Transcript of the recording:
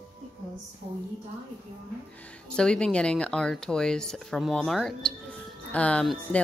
Because Houyi died, Your Honor. So we've been getting our toys from Walmart. They